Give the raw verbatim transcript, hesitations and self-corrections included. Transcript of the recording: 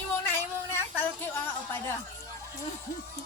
โมงไหนโมงนะตาคิวเอาเอาไปเด้อ.